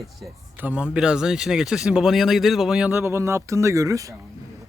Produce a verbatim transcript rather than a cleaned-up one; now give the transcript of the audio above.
Geçeceğiz. Tamam, birazdan içine geçeceğiz. Şimdi babanın yanına gideriz. Babanın yanında babanın ne yaptığını da görürüz. Tamam.